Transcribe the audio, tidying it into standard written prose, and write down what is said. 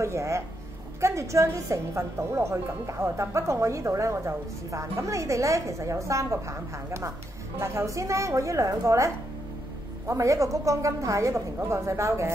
嘢，跟住將啲成分倒落去咁搞就得。不過我呢度咧我就示範。咁你哋咧其實有三個棒棒噶嘛。嗱，頭先咧我呢兩個咧，我咪一個谷胱甘肽，一個蘋果幹細胞嘅。